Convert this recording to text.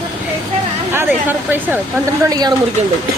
അതെ, സർപ്രൈസാണ്. 12 മണിക്കാണ് മുറിക്കേണ്ടത്.